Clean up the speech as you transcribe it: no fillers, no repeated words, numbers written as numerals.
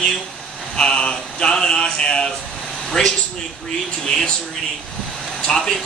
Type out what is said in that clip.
You. Don and I have graciously agreed to answer any topic.